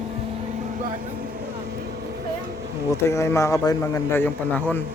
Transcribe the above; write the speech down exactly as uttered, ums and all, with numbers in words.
Buti nga mga kabayan, maganda yung panahon.